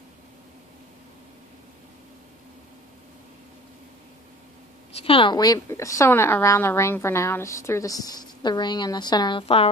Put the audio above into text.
Just kind of sewing it around the ring for now, just through the ring and the center of the flower.